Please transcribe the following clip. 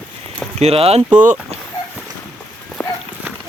Kiraan po.